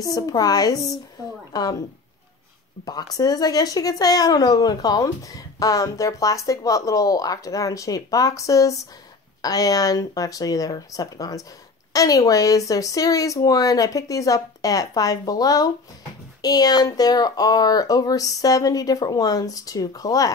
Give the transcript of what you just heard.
Surprise boxes, I guess you could say. I don't know what to call them. They're plastic little octagon shaped boxes, and actually they're septagons. Anyways, they're series one. I picked these up at Five Below, and there are over 70 different ones to collect.